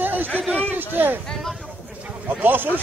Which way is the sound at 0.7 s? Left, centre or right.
Right.